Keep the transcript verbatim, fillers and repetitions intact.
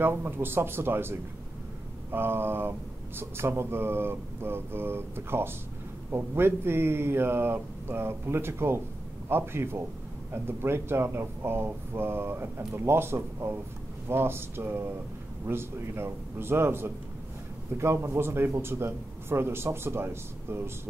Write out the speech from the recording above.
Government was subsidizing um, s- some of the, the, the, the costs. But with the uh, uh, political upheaval and the breakdown of, of uh, and, and the loss of, of vast uh, res- you know, reserves, and the government wasn't able to then further subsidize those.